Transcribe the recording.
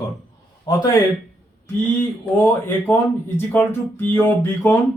অতএব POA কোণ is equal to POB কোণ।